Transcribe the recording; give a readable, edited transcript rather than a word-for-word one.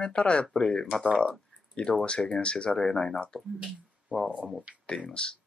めたら、やっぱりまた移動は制限せざるを得ないなとは思っています。